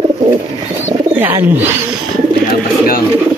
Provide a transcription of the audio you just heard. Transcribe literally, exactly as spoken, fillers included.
Yan. Bayabas gang.